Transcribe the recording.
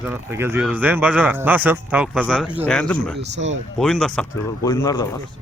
Bacanak'ta geziyoruz değil mi Bacanak? Nasıl tavuk pazarı? Beğendin mi? Güzel, çok güzel, sağ ol. Koyun da satıyorlar. Koyunlar da var.